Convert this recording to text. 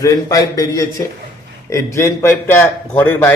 Drain pipe বেরিয়েছে। এই drain পাইপটা ঘরের বাইরে।